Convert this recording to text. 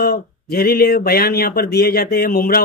जहरीले बयान यहाँ पर दिए जाते हैं। मुंब्रा।